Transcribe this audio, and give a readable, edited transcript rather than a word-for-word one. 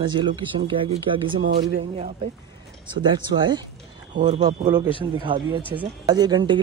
चाहिए लोकेशन क्या है, क्योंकि आगे से माओरी रहेंगे यहाँ पे, सो that's why. और पापा को लोकेशन दिखा दी अच्छे से। आज 1 घंटे की।